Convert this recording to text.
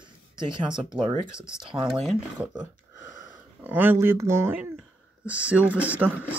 Decals are blurry because it's Thailand. Got the eyelid line, the silver stuff.